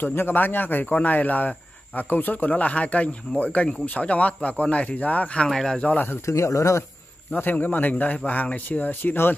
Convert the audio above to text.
Chuẩn cho các bác nhá. Thì con này là công suất của nó là hai kênh, mỗi kênh cũng 600W, và con này thì giá hàng này là do là thương hiệu lớn hơn, nó thêm cái màn hình đây và hàng này xịn hơn.